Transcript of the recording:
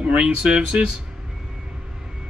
Marine Services.